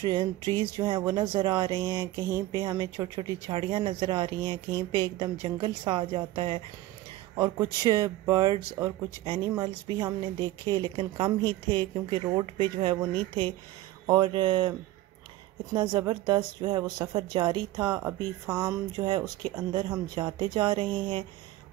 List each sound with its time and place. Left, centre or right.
0.0 s a woman's voice: centre